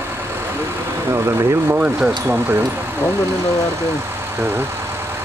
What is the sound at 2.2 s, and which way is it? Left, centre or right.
Speech, right.